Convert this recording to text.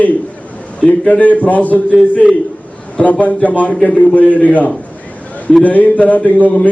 ఇక్కడే ప్రాసెస్ చేసి ప్రపంచ మార్కెట్కి పోయేట్టుగా. ఇది అయిన తర్వాత ఇంకొక.